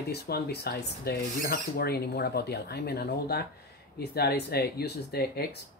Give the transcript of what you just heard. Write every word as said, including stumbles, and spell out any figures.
This one, besides the, you don't have to worry anymore about the alignment and all that, is that it uh, uses the X.